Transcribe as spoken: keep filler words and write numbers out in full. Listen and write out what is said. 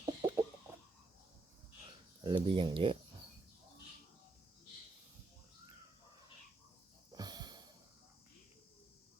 ระบีอย่างเยอะ